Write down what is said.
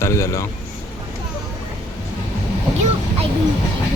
चालू झालो.